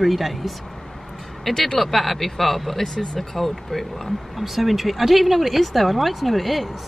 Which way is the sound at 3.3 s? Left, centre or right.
Centre.